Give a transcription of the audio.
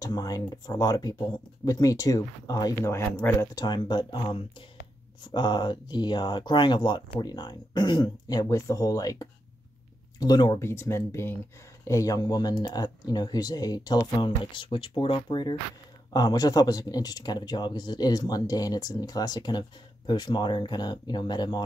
To mind for a lot of people, with me too, even though I hadn't read it at the time, but the Crying of Lot 49, yeah, with the whole, like, Lenore Beadsman being a young woman at, you know, who's a telephone, like, switchboard operator, which I thought was an interesting kind of a job because it is mundane. It's in the classic kind of postmodern kind of, you know, meta-modern.